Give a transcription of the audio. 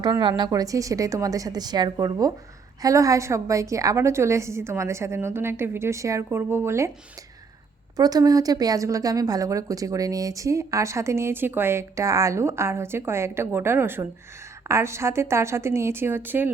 Mutton রান্না করেছি সেটাই তোমাদের সাথে শেয়ার করব। হ্যালো হাই সবাইকে, আবারও চলে এসেছি তোমাদের সাথে নতুন একটা ভিডিও শেয়ার করব বলে। প্রথমে হচ্ছে পেঁয়াজগুলোকে আমি ভালো করে কুচি করে নিয়েছি, আর সাথে নিয়েছি কয়েকটা আলু আর হচ্ছে কয়েকটা গোটা রসুন, আর তার সাথে নিয়েছি হচ্ছে।